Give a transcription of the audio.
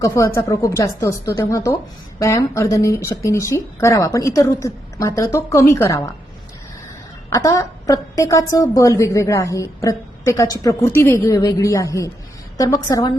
कफाचा प्रकोप जास्त असतो तेव्हा तो व्यायाम अर्धशक्तीनिशी करावा, पण इतर ऋतूत मात्र तो कमी करावा. आता प्रत्येकाचं बल वेगवेगळं आहे, प्रत्येकाची प्रकृती वेगळी वेगळी आहे, तर मग सर्वांना.